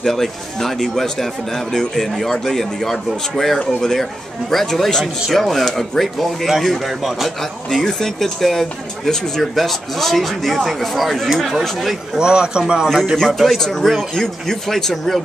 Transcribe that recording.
Deli, 90 West Afton Avenue in Yardley, in the Yardville Square over there. Congratulations, Joe, on a great ball game. Thank you very much. Do you think that this was your best this season? Do you think, as far as you personally? Well, I come out and I give my best every week. You played some real